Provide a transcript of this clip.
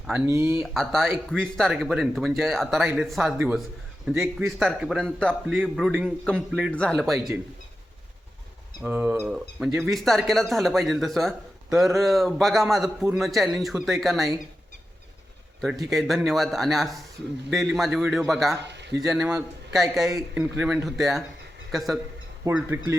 आणि आता 21 तारखेपर्यंत, म्हणजे आता राहिले 6 दिवस, म्हणजे 21 तारखेपर्यंत आपली ब्रूडिंग कंप्लीट झालं पाहिजे. म्हणजे 20 तारखेलाच झालं पाहिजे तसं. तर बघा माझं पूर्ण चॅलेंज होतं आहे का नाही. तर ठीक आहे, धन्यवाद. आणि आज डेली माझे व्हिडिओ बघा की ज्याने मग काय काय इन्क्रीमेंट होत्या, कसं पोल्ट्री क्लीन.